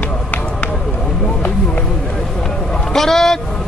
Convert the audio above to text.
Parade.